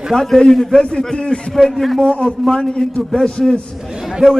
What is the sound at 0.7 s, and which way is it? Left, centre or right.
Speech, left.